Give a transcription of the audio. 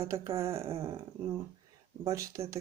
Така, ну, бачите,